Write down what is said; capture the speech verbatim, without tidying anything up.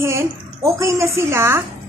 Okay na sila.